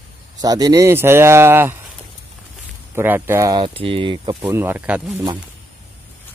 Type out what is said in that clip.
Saat ini saya berada di kebun warga, teman-teman.